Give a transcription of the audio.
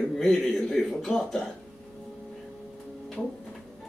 Immediately forgot that. Oh.